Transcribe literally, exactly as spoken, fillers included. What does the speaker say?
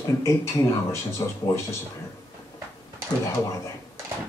It's been eighteen hours since those boys disappeared. Where the hell are they?